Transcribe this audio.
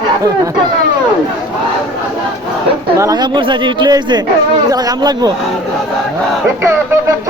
ভালো কাম করছে, উঠলে এসে কাম লাগবো।